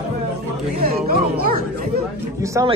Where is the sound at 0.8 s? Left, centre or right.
Right.